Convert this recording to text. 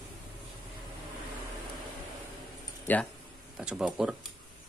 Ya, kita coba ukur.